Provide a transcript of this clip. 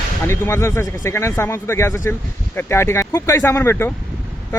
आणि तुम्हाला जर सेकंड हँड सामान सुद्धा घ्यायचं असेल तर त्या ठिकाणी खूप काही सामान भेटतो. तर.